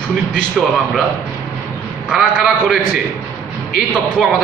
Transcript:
সুনির্দিষ্টভাবে আমরা কারা কারা করেছে এই তথ্য আমাদের।